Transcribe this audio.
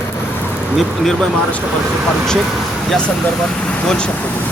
निर्भय महाराष्ट्र पार्टीचे फारुख शेख या संदर्भात दोन शब्द बोलू.